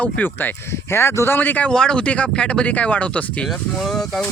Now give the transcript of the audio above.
उपयुक्त आहे. ह्या दुधामध्ये काय वाढ होते का, फॅटमध्ये काय वाढ होत असते? त्याच्यामुळं काय?